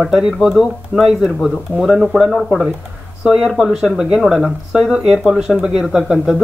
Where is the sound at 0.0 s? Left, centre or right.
Centre.